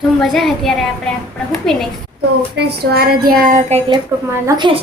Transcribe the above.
જમવા જાય ત્યારે આપણે આ કપડાં સૂકવી નાખીશું. તો ફ્રેન્ડ્સ, જો આરાધ્યા કંઈક લેપટોપમાં લખે છે.